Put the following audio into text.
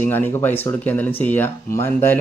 ജിങ്ങാനിക്ക് പൈസ കൊടുക്കുക എന്തെങ്കിലും ചെയ്യുക. ഉമ്മ എന്തായാലും.